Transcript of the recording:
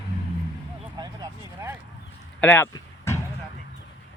รถไถประดับนี่ก็ได้ อะไรครับ ประดับนี่